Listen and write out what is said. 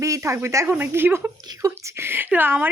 থাকবে। দেখো না কীভাবে কী করছে। তো আমার।